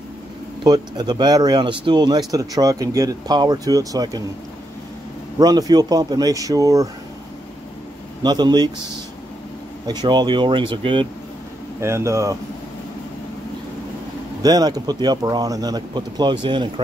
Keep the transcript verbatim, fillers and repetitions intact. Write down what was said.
Put the battery on a stool next to the truck and get it power to it so I can run the fuel pump and make sure nothing leaks, make sure all the O-rings are good, and uh, then I can put the upper on, and then I can put the plugs in and crank.